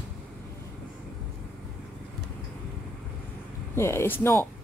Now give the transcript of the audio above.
Yeah, it's not.